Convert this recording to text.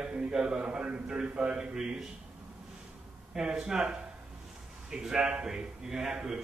And you got about 135 degrees. And it's not exactly, you're going to have to